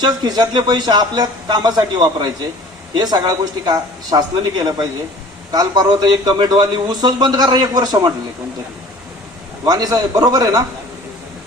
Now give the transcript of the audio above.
खिशातले पैसे आपल्या कामासाठी वापरायचे. हे सगळ्या गोष्टी का शासनाने केलं पाहिजे. काल परवा तर एक कमेंटवाली ऊसच बंद करा एक वर्ष म्हटले कोणतरी. वाणी साहेब, बरोबर आहे ना?